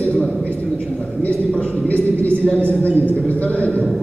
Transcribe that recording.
Знают, вместе начинали, вместе прошли, вместе переселялись из Донецка. Представляете?